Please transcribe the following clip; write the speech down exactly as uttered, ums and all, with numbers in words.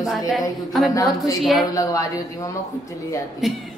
बात है, हमें बहुत खुशी है। लगवा रही होती मम्मा खुद चली जाती।